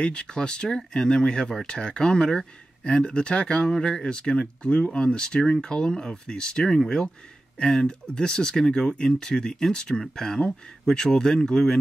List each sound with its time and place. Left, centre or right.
0.0 s speech: left